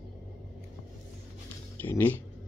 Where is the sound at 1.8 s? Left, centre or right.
Centre.